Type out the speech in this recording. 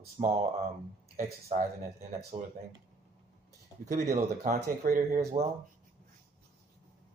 Small exercise and that sort of thing. You could be dealing with a content creator here as well.